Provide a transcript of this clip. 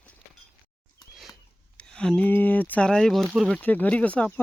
आणि चाराही भरपूर भेटते. घरी कसं आपण.